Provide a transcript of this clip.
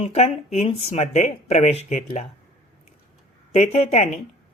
Lincoln इन्समध्ये प्रवेश घेतला. तेथे त्यांनी.